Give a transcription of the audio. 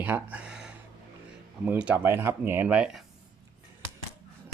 ฮะ เอามือจับไว้นะครับแหงนไว้